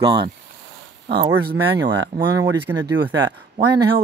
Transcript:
Gone. Oh, where's the manual at? I wonder what he's going to do with that. Why in the hell